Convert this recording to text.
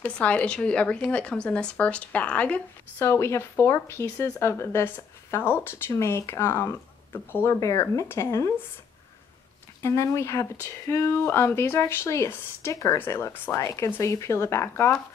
The side and show you everything that comes in this first bag. So we have 4 pieces of this felt to make the polar bear mittens. And then we have 2, these are actually stickers, it looks like. And so you peel the back off.